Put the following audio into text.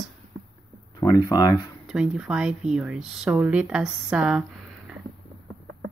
25. 25 years. So let us